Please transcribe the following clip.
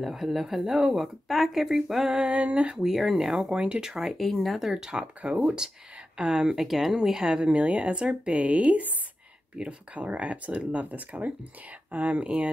Hello, hello, hello. Welcome back, everyone. We are now going to try another top coat. Again, we have Amelia as our base. Beautiful color. I absolutely love this color. And